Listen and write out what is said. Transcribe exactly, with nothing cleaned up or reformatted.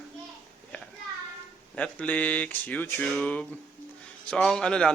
Yan. Netflix, YouTube. So, ang ano lang,